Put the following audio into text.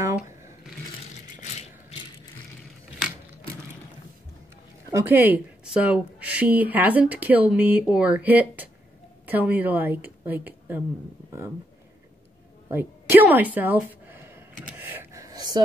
Okay, so she hasn't killed me or hit, tell me to like kill myself. So.